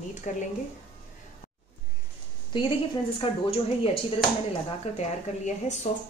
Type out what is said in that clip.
NEET कर लेंगे। तो ये देखिए फ्रेंड्स, इसका डो जो है ये अच्छी तरह से मैंने लगाकर तैयार कर लिया है। सॉफ्ट।